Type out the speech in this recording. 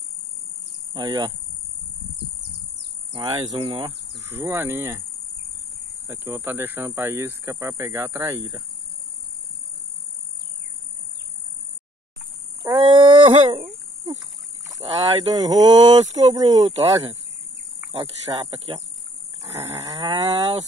Aí, ó. Mais uma, ó. Joaninha. Essa aqui eu vou estar deixando pra isca pra pegar a traíra. Oh! Sai do enrosco, bruto. Ó, gente. Ó que chapa aqui, ó. Ah,